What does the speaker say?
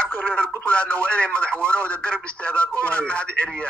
Reer Puntlandna waa inay madaxweynahooda garab istaagaan una mahad celiyaan.